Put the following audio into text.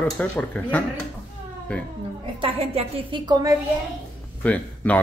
Usted porque bien rico. Sí. No, esta gente aquí sí come bien. Sí. No.